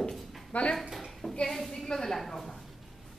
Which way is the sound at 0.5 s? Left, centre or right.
Left.